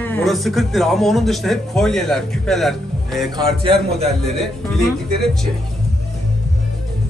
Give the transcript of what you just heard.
Orası 40 lira ama onun dışında hep kolyeler, küpeler, Cartier modelleri, bileklikler hep çelik.